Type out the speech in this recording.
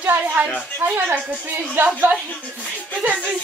Cwale, ha ni bata ku tu ești la bani. Tu te.